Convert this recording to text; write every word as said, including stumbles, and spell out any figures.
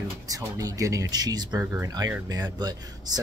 Tony getting a cheeseburger and Iron Man, but